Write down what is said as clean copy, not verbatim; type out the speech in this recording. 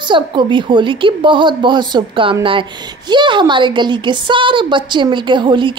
सबको भी होली की बहुत बहुत शुभकामनाएं। ये हमारे गली के सारे बच्चे मिलकर होली।